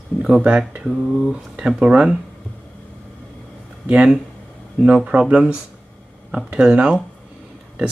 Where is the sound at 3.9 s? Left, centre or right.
Right.